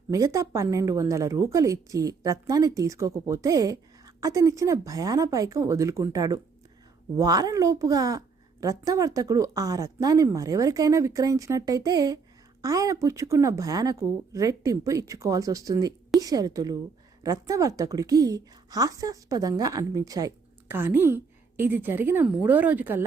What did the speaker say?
మిగతా 1200 రూకలు ఇచ్చి రత్నాన్ని తీసుకోకపోతే అతనిచ్చిన భయాన పైకం వదులుకుంటాడు. వారంలోపుగా రత్నవర్తకుడు ఆ రత్నాన్ని మరెవరికైనా విక్రయించినట్టయితే ఆయన పుచ్చుకున్న భయానకు రెట్టింపు ఇచ్చుకోవాల్సి వస్తుంది. ఈ షరతులు రత్నవర్తకుడికి హాస్యాస్పదంగా అనిపించాయి. కానీ ఇది జరిగిన మూడో రోజు కల్లా.